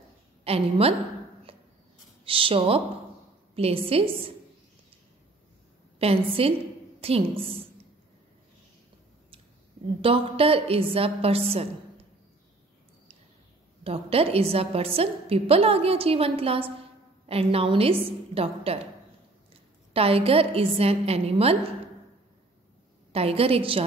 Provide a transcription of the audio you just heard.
Animal, shop, places, pencil, things. Doctor is a person. Doctor is a person, people आ गया जी one class, and noun is doctor. Tiger is an animal. Tiger एक।